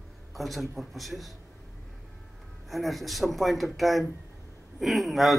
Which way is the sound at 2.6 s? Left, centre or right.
Centre.